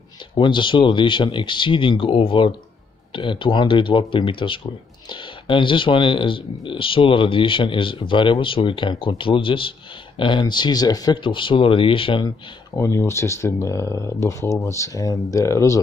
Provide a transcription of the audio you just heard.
when the solar radiation exceeding over 200 watt per meter square. And this one is solar radiation is variable, so we can control this and see the effect of solar radiation on your system performance and result.